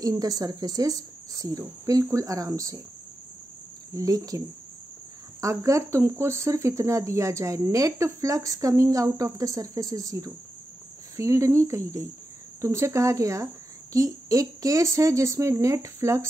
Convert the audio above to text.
In the surface is zero, बिल्कुल आराम से। लेकिन अगर तुमको सिर्फ इतना दिया जाए, net flux coming out of the surface is zero, field नहीं कही गई, तुमसे कहा गया कि एक केस है जिसमें नेट फ्लक्स।